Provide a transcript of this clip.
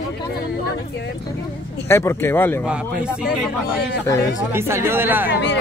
Es porque vale, va. Pues sí. Sí. Y salió de la...